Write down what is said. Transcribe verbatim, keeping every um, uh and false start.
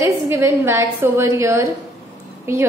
Is given wax over here. Here.